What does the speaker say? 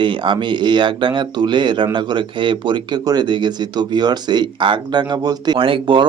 আমি এই আগডাঙ্গা তুলে রান্না করে খেয়ে পরীক্ষা করে দেখেছি। তো ভিউয়ার্স, এই আগডাঙ্গা বলতে অনেক বড়।